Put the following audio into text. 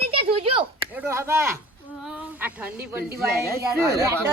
તે જોજો. એ ડોહાબા. આ ઠંડી બંડી વાય યાર.